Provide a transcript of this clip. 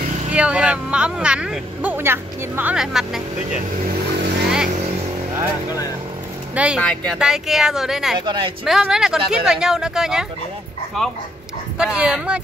Yêu mõm ngắn, bụ nhỉ, nhìn mõm này, mặt này. Đấy. Đấy, con này. Đây, tai ke rồi đây này. Mấy hôm nữa là còn khít vào nhau nữa cơ nhá. Không. Con yếm.